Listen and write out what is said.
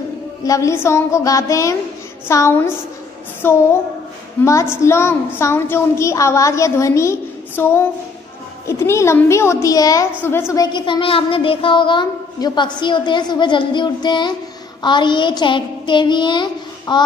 Lovely song को गाते हैं। Sounds so much long, sound जो उनकी आवाज़ या ध्वनि सो इतनी लंबी होती है। सुबह सुबह के समय आपने देखा होगा जो पक्षी होते हैं सुबह जल्दी उठते हैं और ये चहकते भी हैं। और।